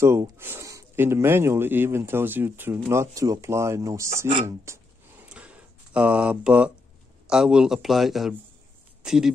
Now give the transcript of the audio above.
So in the manual it even tells you to not to apply no sealant, but I will apply a TDB.